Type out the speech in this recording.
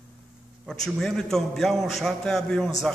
Otrzymujemy tą białą szatę, aby ją zachować.